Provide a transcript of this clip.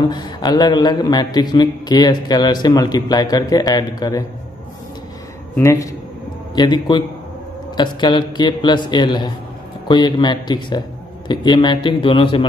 अलग अलग मैट्रिक्स में के स्केलर से मल्टीप्लाई करके ऐड करें। नेक्स्ट, यदि कोई स्केलर के प्लस एल है, कोई एक मैट्रिक्स है, तो ये मैट्रिक्स दोनों से।